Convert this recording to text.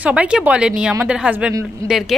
সবাইকে বলেনি, আমাদের হাজব্যান্ডদেরকে।